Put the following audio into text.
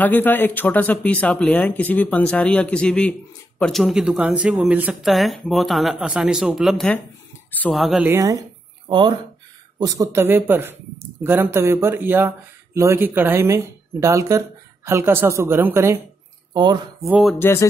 सुहागे का एक छोटा सा पीस आप ले आएं, किसी भी पंसारी या किसी भी परचून की दुकान से वो मिल सकता है, बहुत आसानी से उपलब्ध है। सुहागा ले आएं और उसको तवे पर, गरम तवे पर या लोहे की कढ़ाई में डालकर हल्का सा उसको गर्म करें और वो जैसे।